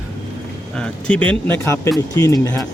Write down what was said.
ที่เบนซ์นะครับเป็นอีกที่หนึ่งนะฮะ